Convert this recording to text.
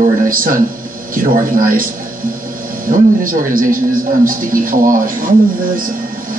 Organized son, get organized. Normally his organization is sticky collage. All of this.